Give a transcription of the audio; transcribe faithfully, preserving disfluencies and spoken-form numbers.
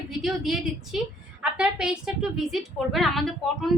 Video দিয়ে দিচ্ছি, আপনার পেজটা একটু ভিজিট করবেন। আমাদের কটন।